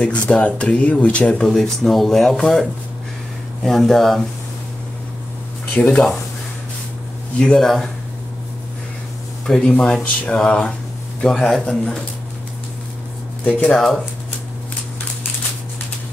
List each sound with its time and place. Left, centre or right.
0.0 s speech: left
1.4 s speech: centre
3.6 s speech: centre
5.8 s speech: centre
7.3 s speech: centre
9.5 s speech: centre
11.2 s speech: centre
13.4 s speech: left
13.7 s speech: centre